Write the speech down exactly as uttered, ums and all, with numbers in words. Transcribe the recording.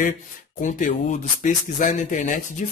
Conteúdos, pesquisar na internet de